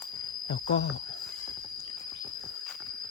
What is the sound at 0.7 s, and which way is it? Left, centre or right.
Speech, left.